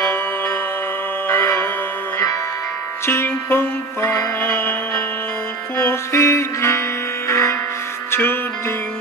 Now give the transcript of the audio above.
清风打过黑夜，求定。